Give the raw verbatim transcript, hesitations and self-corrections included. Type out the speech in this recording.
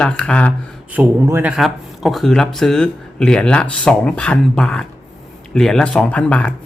ราคาสูงด้วยนะครับ ก็คือรับซื้อเหรียญละ สองพัน บาท เหรียญละ สองพัน บาท